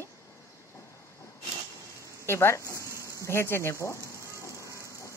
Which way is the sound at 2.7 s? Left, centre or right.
Left.